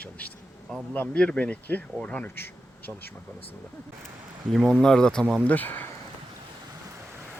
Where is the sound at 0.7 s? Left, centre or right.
Centre.